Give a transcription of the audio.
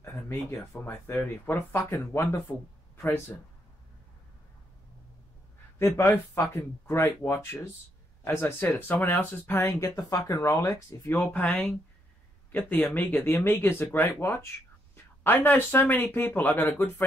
An Omega for my 30th. What a fucking wonderful present. They're both fucking great watches. As I said, if someone else is paying, get the fucking Rolex. If you're paying, get the Omega. The Omega is a great watch. I know so many people. I got a good friend.